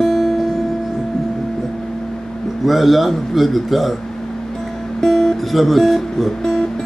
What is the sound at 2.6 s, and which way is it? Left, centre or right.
Speech, centre.